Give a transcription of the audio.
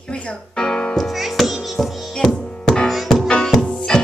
Here we go. First ABC. Yes.